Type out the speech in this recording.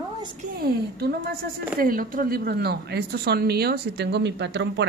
No, es que tú nomás haces del otro libro. No, estos son míos y tengo mi patrón por